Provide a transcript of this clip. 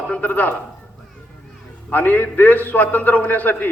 स्वातंत्र्य झाला आणि देश स्वातंत्र्य होण्यासाठी.